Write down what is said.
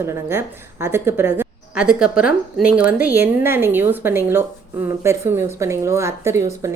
சொல்லணுங்க. அதுக்கு பிறகு அதுக்கப்புறம் நீங்கள் வந்து என்ன நீங்கள் யூஸ் பண்ணீங்களோ, பெர்ஃப்யூம் யூஸ் பண்ணீங்களோ, அத்தர் யூஸ் பண்ணீங்களோ.